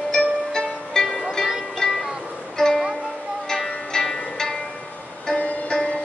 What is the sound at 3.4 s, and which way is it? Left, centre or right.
Zither, centre.